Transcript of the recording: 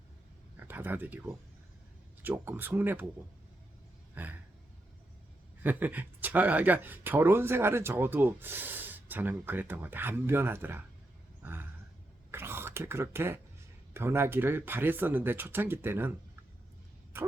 받아들이고 조금 속내보고. 예. 그러니까 결혼 생활은 적어도 저는 그랬던 것 같아요. 안 변하더라. 그렇게 변하기를 바랬었는데 초창기 때는.